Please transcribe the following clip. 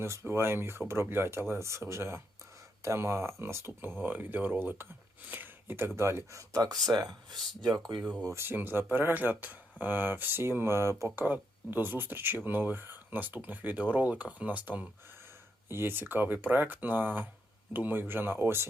Не встигаємо їх обробляти, але це вже тема наступного відеоролика і так далі. Так, все. Дякую всім за перегляд. Всім пока. До зустрічі в нових наступних відеороликах. У нас там є цікавий проект на, думаю, вже на осінь.